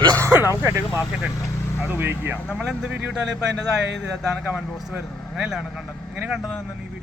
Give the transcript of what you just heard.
നമുക്ക് വേണ്ടത് മാർക്കറ്റ് ഉണ്ട്, അത് ഉപയോഗിക്കുക. നമ്മൾ എന്ത് വീഡിയോ ഇട്ടാലും ഇപ്പം അതിന്റെതായ ഇത് അതാണ് കമന്റ് ബോക്സ് വരുന്നത്. അങ്ങനെയല്ലാണ് കണ്ടത്? എങ്ങനെ കണ്ടത് ഈ വീഡിയോ?